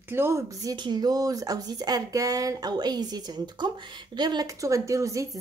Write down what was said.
بدلوه بزيت اللوز أو زيت ارغان أو اي زيت عندكم، غير لا كنتو غديروا زيت.